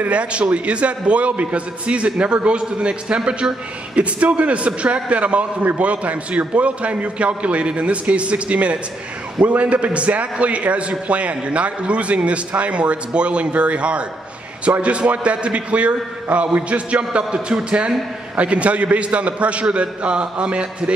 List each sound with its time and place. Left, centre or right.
0.0 s a man's voice: right